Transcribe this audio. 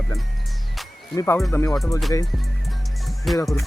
आपल्याला. तुम्ही पाहू शकता, मी वॉटरफॉलचे काही हे दाखवतो.